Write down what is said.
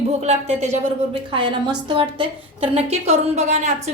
भूक लागते त्याच्याबरोबर बी खायला मस्त वाटते. तर नक्की करून बघा आणि आजचं.